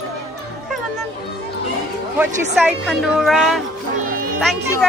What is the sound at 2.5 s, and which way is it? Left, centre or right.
A woman's voice, centre.